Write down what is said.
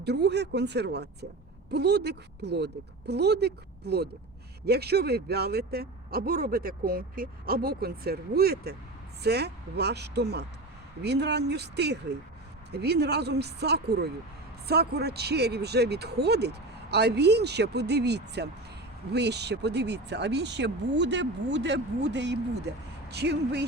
Друге — консервація. Плодик в плодик, плодик в плодик. Якщо ви вялите, або робите комфі, або консервуєте, це ваш томат. Він ранньостиглий, він разом з сакурою. Сакура чері вже відходить, а він ще, подивіться, вище, подивіться, а він ще буде, буде, буде і буде. Чим вище.